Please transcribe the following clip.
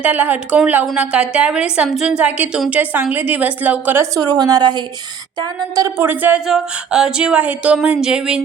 त्याला हटकवून लावू नका. त्यावेळी समजून जा की तुमचे चांगले दिवस लवकरच सुरू होणार आहे. त्यानंतर पुढचा जो जीव आहे तो म्हणजे.